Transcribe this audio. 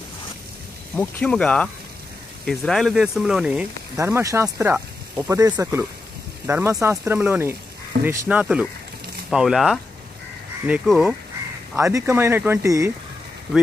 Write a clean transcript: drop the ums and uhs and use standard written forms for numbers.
ముఖ్యముగా ఇజ్రాయెల్ దేశంలోని ధర్మశాస్త్ర ఉపదేశకులు, ధర్మశాస్త్రంలోని నిష్ణాతులు, పౌలా నీకు అధికమైనటువంటి